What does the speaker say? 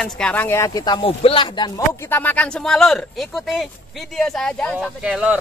Sekarang ya kita mau belah dan mau kita makan semua lur. Ikuti video saya, jangan sampai. Oke lur.